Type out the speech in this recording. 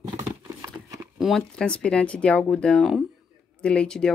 Um antitranspirante de algodão, de leite de